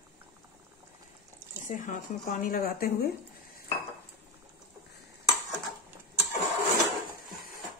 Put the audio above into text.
ऐसे हाथ में पानी लगाते हुए।